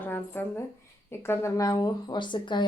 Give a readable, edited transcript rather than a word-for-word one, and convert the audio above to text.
ಅಂತಂದು. ಯಾಕಂದ್ರೆ ನಾವು ವರ್ಷಕ್ಕೆ.